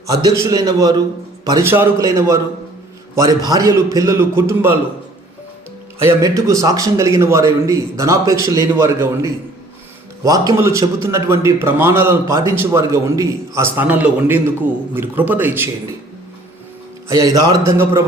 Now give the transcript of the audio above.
అధ్యక్షులైన వారు, పరిచారకులైన వారు, వారి భార్యలు, పిల్లలు, కుటుంబాలు అయా మెట్టుకు సాక్ష్యం కలిగిన వారై ఉండి, ధనాపేక్ష లేని వారుగా ఉండి, వాక్యములు చెబుతున్నటువంటి ప్రమాణాలను పాటించే వారుగా ఉండి ఆ స్థానాల్లో ఉండేందుకు మీరు కృప దయచేయండి అయ్యా. యథార్థంగా ప్రభు.